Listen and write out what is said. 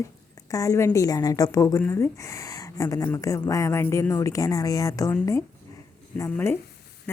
കാൽവണ്ടിയിലാണ് കേട്ടോ പോകുന്നത്. അപ്പം നമുക്ക് വണ്ടിയൊന്നും ഓടിക്കാൻ അറിയാത്തതുകൊണ്ട് നമ്മൾ.